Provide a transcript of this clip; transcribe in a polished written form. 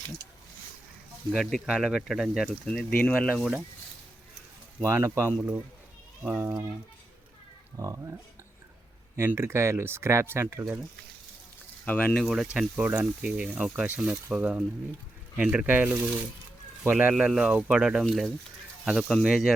గడ్డి కాలబెట్టడం జరుగుతుంది. దీనివల్ల కూడా వానపాములు, ఎండ్రికాయలు, స్క్రాప్స్ అంటారు కదా, అవన్నీ కూడా చనిపోవడానికి అవకాశం ఎక్కువగా ఉన్నది. ఎండ్రికాయలు పొలాలలో అవుపడడం లేదు, అదొక మేజర్.